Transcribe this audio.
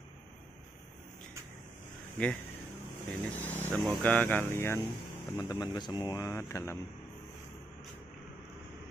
Oke, ini semoga kalian teman-temanku semua dalam.